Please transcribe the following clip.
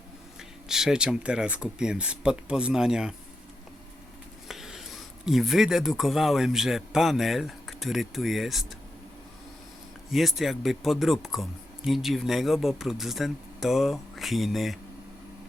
Trzecią teraz kupiłem spod Poznania. I wydedukowałem, że panel, który tu jest, jest jakby podróbką. Nic dziwnego, bo producent to Chiny.